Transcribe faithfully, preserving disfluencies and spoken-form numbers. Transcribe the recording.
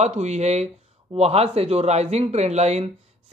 हुई है, वहां से जो rising trend line.